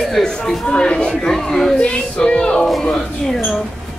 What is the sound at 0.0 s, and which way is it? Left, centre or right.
Speech, centre.